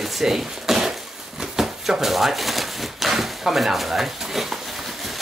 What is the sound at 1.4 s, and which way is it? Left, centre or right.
Speech, centre.